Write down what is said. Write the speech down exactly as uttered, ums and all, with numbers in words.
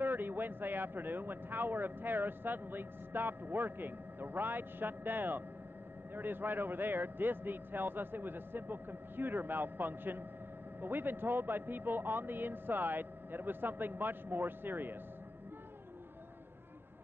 thirty Wednesday afternoon when Tower of Terror suddenly stopped working. The ride shut down. There it is right over there. Disney tells us it was a simple computer malfunction, but we've been told by people on the inside that it was something much more serious.